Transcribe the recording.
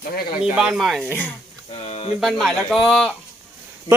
มีบ้านใหม่ มีบ้านใหม่แล้วก็